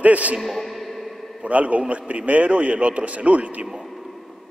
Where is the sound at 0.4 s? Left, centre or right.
Centre.